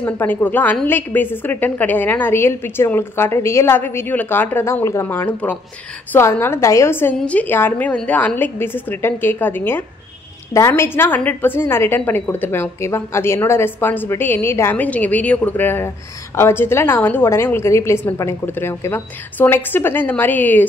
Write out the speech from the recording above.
பண்ணி கொடுக்கலாம். Unlike பேசிஸ்க்கு return கிடையாது. ஏன்னா நான் ரியல் பிக்சர் உங்களுக்கு காட்டுறேன், ரியலாகவே வீடியோவில் காட்டுறதான் உங்களுக்கு நம்ம அனுப்புகிறோம். ஸோ அதனால் தயவு செஞ்சு யாருமே வந்து அன்லைக் பேசிஸ்க்கு ரிட்டன் கேட்காதீங்க. டேமேஜ்னா 100% நான் ரிட்டர்ன் பண்ணி கொடுத்துருவேன், ஓகேவா? அது என்னோட responsibility. Any damage நீங்கள் வீடியோ கொடுக்குற பட்சத்தில் நான் வந்து உடனே உங்களுக்கு ரீப்ளேஸ்மெண்ட் பண்ணி கொடுத்துருவேன், ஓகேவா? ஸோ நெக்ஸ்ட் பார்த்தீங்கன்னா இந்த மாதிரி.